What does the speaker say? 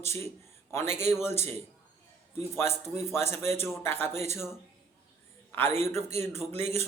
অনেকেই বলছে তুমি পয়সা পেয়েছো, টাকা পেয়েছো, আর ইউটিউব কি ঢুকলেই কি।